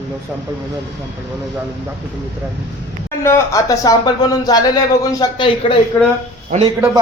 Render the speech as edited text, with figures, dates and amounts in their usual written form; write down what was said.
Sample बनवलं, sample बनवून झालं, दाखवतो मित्रांनो. आता सॅम्पल बनवून झालेलं आहे, बघून शकता इकडे इकडं आणि इकडं.